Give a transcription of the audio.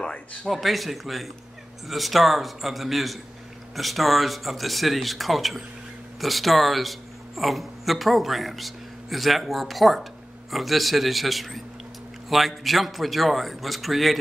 Well, basically, the stars of the music, the stars of the city's culture, the stars of the programs that were part of this city's history. Like Jump for Joy was created.